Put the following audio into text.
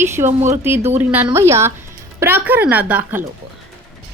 ಶಿವಮೂರ್ತಿ ದೂರಿನನ್ವಯ ಪ್ರಕರಣ ದಾಖಲು.